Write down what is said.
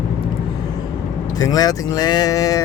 ถึงแล้วถึงแล้